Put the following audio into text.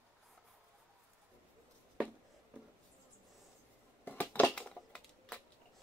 (no speech)